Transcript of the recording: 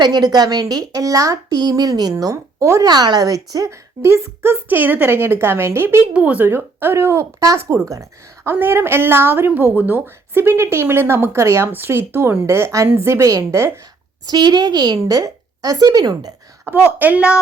തിരഞ്ഞെടുക്കാൻ വേണ്ടി എല്ലാ ടീമിൽ നിന്നും ഒരാളെ വെച്ച് ഡിസ്കസ് ചെയ്ത് തിരഞ്ഞെടുക്കാൻ വേണ്ടി ബിഗ് ബോസ് ഒരു ടാസ്ക് കൊടുക്കുകയാണ്. അന്നേരം എല്ലാവരും പോകുന്നു. സിബിന്റെ ടീമിൽ നമുക്കറിയാം ശ്രീതു ഉണ്ട്, അൻസിബയുണ്ട്, ശ്രീരേഖയുണ്ട്, സിബിനുണ്ട്. അപ്പോൾ